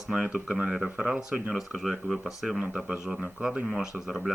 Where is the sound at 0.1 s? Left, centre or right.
Centre.